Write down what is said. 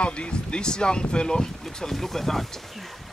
This young fellow, look at that.